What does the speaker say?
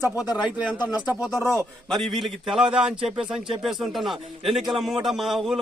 నష్టపోతారు, రైతులు ఎంత నష్టపోతారో మరి వీళ్ళకి తెలవదా అని చెప్పేసి ఉంటున్నా. ఎన్నికల ముంగట మా ఊళ్ళో.